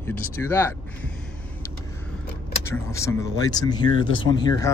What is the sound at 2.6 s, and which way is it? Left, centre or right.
Speech, centre.